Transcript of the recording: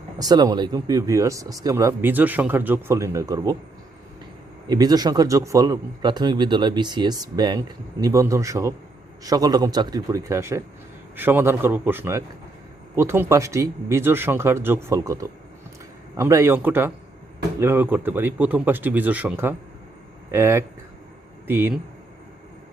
আসসালামু আলাইকুম প্রিয় ভিউয়ার্স, আজকে আমরা বিজোড় সংখ্যার যোগফল নির্ণয় করব। এই বিজোড় সংখ্যার যোগফল প্রাথমিক বিদ্যালয়, বিসিএস, ব্যাংক, নিবন্ধন সহ সকল রকম চাকরির পরীক্ষা আসে। সমাধান করব প্রশ্ন 1, প্রথম পাঁচটি বিজোড় সংখ্যার যোগফল কত? আমরা এই অঙ্কটা এভাবে করতে পারি। প্রথম পাঁচটি বিজোড় সংখ্যা 1, 3।